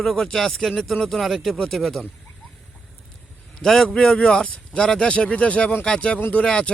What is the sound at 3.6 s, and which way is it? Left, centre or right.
A man's voice, centre.